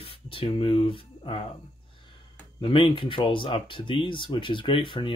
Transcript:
To move the main controls up to these, which is great for